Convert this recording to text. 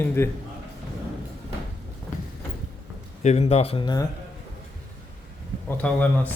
İndi evin daxilinə otaqlarla.